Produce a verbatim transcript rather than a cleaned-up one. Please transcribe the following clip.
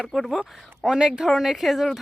করব। অনেক ধরনের খেজুর।